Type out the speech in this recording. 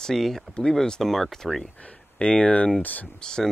I believe it was the Mark III. And since